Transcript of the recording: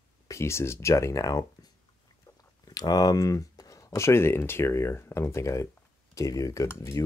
pieces jutting out. I'll show you the interior. I don't think I gave you a good view.